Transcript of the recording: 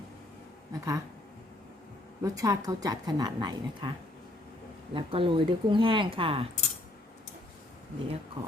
นะคะ รสชาติเขาจัดขนาดไหนนะคะ แล้วก็โรยด้วยกุ้งแห้งค่ะ เดี๋ยวขอ